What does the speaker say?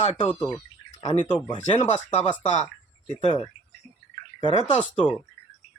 आठवतो आणि तो भजन बसता बसता तिथं करत असतो.